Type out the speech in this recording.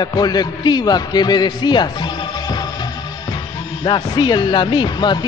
Colectiva que me decías, nací en la misma.